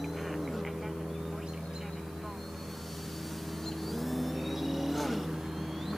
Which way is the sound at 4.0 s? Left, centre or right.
Centre.